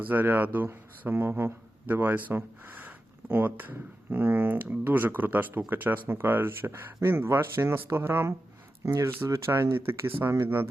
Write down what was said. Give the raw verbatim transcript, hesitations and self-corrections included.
Заряду самого девайсу. От. Дуже крута штука, чесно кажучи. Він важчий на сто грам, ніж звичайні такі самі на.